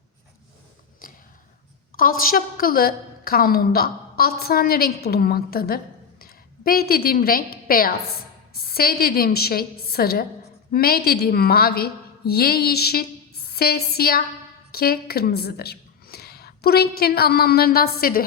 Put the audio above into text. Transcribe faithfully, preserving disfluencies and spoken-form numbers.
Altı şapkalı kanunda altı tane renk bulunmaktadır. B dediğim renk beyaz, S dediğim şey sarı, M dediğim mavi, Y yeşil, S siyah, K kırmızıdır. Bu renklerin anlamlarından size de